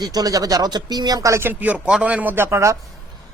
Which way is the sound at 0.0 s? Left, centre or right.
Right.